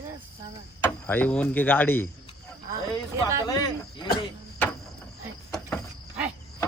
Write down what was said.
हाई उनकी गाड़ी.